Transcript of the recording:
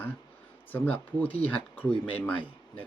สำหรับผู้ที่หัดขลุ่ยใหม่ๆนะ